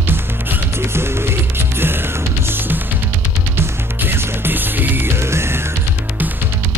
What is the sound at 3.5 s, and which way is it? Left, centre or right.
Music, right.